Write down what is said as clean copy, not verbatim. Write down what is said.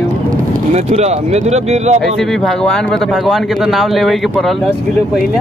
मथुरा मथुरा वृंदावन। ऐसे भी भगवान में तो भगवान के तो नाम लेवे के पड़ल। 10 किलो पहले।